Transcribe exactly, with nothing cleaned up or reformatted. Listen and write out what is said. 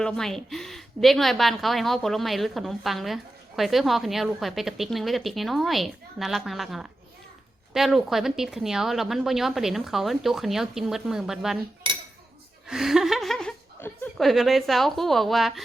ลไม้ เด็กน้อยบ้านเขาให้ห่อผลไม้หรือขนมปังเด้อข่อยเคยห่อข้าวเหนียวลูกข่อยไปกระติกหนึงเลยกระติกน้อยๆน่ารักน่ารักนั่นล่ะ แต่ลูกข่อยมันติดข้าวเหนียวแล้วมันบ่ยอมไปเล่นน้ำเขามันจกข้าวเหนียวกินหมดมื้อหมดวัน ข่อยก็เลยแซวครูบอกว่า